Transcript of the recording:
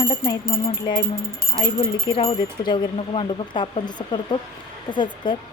मांडत नाहीत म्हणून म्हटले आई, म्हणून आई बोलली की राहू देत, पूजा वगैरे नको मांडू, फक्त आपण जसं करतो तसंच कर.